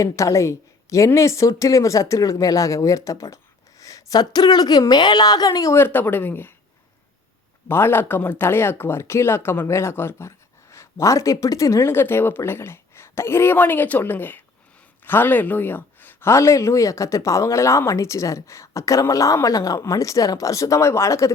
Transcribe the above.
என் தலை என்னை சுற்றிலும் சத்துருக்களுக்கு மேலாக உயர்த்தப்படும். சத்துருக்களுக்கு மேலாக நீங்கள் உயர்த்தப்படுவீங்க. பாலாக்கமன் தலையாக்குவார், கீழாக்கமன் மேலாக்குவார். பாருங்க, வார்த்தையை பிடித்து நில்லுங்க தேவ பிள்ளைகளை. தைரியமாக நீங்கள் சொல்லுங்க. ஹல்லேலூயா, ஹல்லேலூயா. கர்த்தர் பாவங்களெல்லாம் மன்னிச்சிட்டார், அக்கிரமெல்லாம் மன்னிச்சிட்டாரு, பரிசுத்தமாய் வாழ.